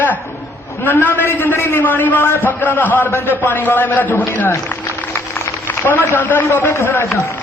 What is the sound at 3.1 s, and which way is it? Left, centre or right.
Speech, left.